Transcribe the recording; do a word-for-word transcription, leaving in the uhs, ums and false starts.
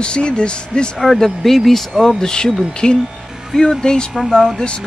See this? These are the babies of the Shubunkin. Few days from now, this